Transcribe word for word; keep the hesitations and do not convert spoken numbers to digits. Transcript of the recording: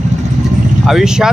आयुष्यात.